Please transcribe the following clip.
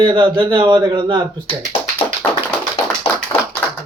ಧನ್ಯವಾದಗಳನ್ನು ಅರ್ಪಿಸ್ತೇನೆ.